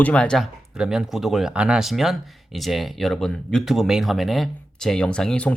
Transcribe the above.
보지 말자. 그러면 구독을 안 하시면 이제 여러분 유튜브 메인 화면에 제 영상이